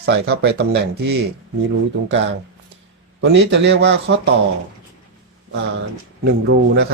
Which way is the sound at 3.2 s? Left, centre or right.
Right.